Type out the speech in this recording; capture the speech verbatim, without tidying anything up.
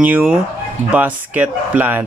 New basket plant.